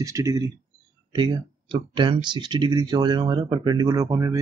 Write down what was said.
60 degree, ठीक है। तो tan 60 degree क्या हो जाएगा हमारा, परपेंडिकुलर अपॉन में।